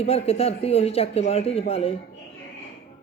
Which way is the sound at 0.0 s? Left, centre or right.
Left.